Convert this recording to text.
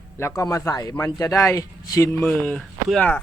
แล้วก็มาใส่มันจะได้ชินมือเพื่อ